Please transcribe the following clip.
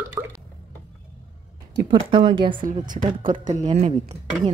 ഇപ്പോൾ തവ ഗ്യാസിൽ വെച്ചിട്ട് അത് കുറത്തಲ್ಲಿ ಎಣ್ಣೆ ಬಿತ್ತಿಟ್ಟು.